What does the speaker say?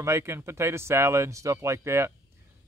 Making potato salad and stuff like that.